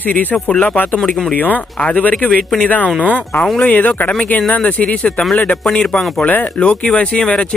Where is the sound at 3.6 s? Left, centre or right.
Left; by 6.0 s centre.